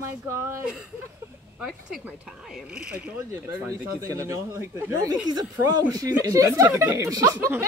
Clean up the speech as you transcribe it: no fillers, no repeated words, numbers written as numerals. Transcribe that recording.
My God. I can take my time. I told you, it better be something you know, like the No, Vicky's a pro. She invented the game.